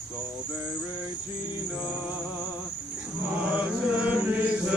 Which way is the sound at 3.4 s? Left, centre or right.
Centre.